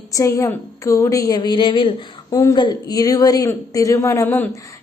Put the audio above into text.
நிச்சயம் கூடிய விரைவில் உங்கள் இருவரின் திருமணமும்.